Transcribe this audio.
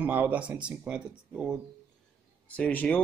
Da 150 ou CG.